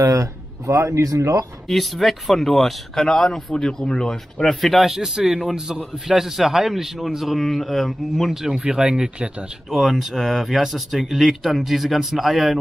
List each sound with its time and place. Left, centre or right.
0.1 s a sound: right
0.8 s speech: right
1.7 s speech: centre
4.6 s a man's voice: centre